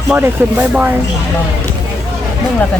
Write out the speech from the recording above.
บ่ได้ขึ้นบ่อยๆ มึงแล้วก็